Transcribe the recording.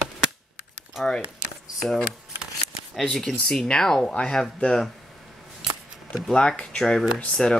Alright, so as you can see now, I have the black driver set up.